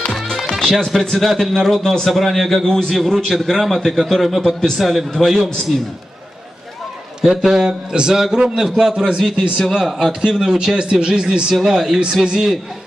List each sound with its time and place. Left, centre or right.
0.1 s music: centre
0.6 s a man's voice: centre
7.2 s a man's voice: centre
7.6 s speech: right
8.1 s a man's voice: centre